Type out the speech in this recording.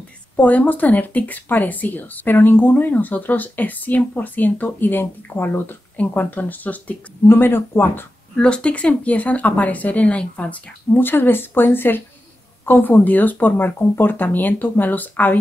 Podemos tener tics parecidos, pero ninguno de nosotros es 100% idéntico al otro en cuanto a nuestros tics. Número 4. Los tics empiezan a aparecer en la infancia. Muchas veces pueden ser confundidos por mal comportamiento, malos hábitos.